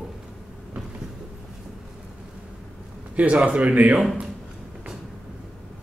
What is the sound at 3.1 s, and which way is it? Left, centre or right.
Speech, right.